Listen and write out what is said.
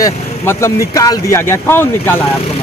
मतलब निकाल दिया गया, कौन निकाला है आपको?